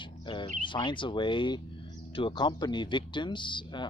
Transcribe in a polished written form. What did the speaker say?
Finds a way to accompany victims.